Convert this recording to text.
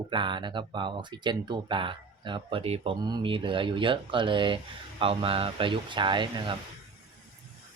ปลานะครับวาล์วออกซิเจนตู้ปลานะครับพอดีผมมีเหลืออยู่เยอะก็เลยเอามาประยุกต์ใช้นะครับ